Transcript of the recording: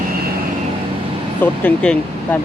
สุดจริงๆท่าน